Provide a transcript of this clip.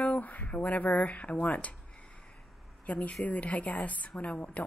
Or whenever I want yummy food, I guess, when I don't